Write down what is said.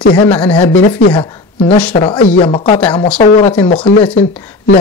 اتهام عنها بنفيها نشر أي مقاطع مصورة مخلة.